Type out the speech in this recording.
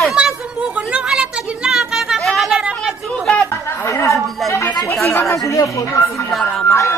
Ma sumbuxi, no Ala tagi na xa xa xamɛ ra ma sumbuxi. A'udhu billahi minash shaitanir rajim. Bismillahir rahmanir